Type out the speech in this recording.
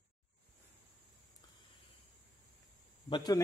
बच्चों।